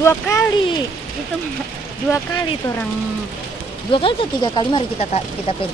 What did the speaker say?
Dua kali, itu dua kali torang, dua kali atau tiga kali, mari kita pegang.